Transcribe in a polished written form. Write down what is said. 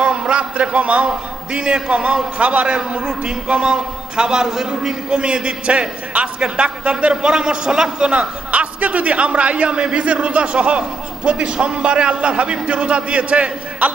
রাত্রে কমাও, দিনে কমাও, খাবারের রুটিন কমাও। খাবার যে রুটিন কমিয়ে দিচ্ছে, আজকে ডাক্তারদের পরামর্শ লাগতো না। আজকে যদি আমরা আইয়ামে বীজের রোজা সহ প্রতি সোমবারে আল্লাহর হাবিব যে রোজা দিয়েছে,